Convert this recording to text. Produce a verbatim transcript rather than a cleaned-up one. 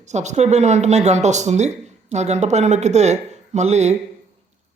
Subscribe అయిన వెంటనే గంట వస్తుంది. ఆ గంట పైన నొక్కితే మళ్ళీ.